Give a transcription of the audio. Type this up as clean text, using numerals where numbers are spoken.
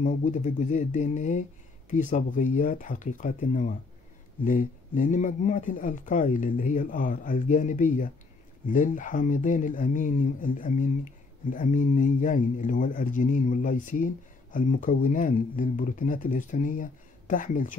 موجودة في جزيء DNA في صبغيات حقيقات النواة. ليه؟ لأن مجموعة الألكايل اللي هي ال R الجانبية للحامضين الأمينيين اللي هو الأرجينين واللايسين المكونان للبروتينات الهستونية تحمل.